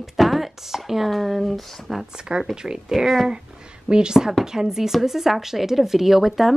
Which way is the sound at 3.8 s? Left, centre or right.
Right.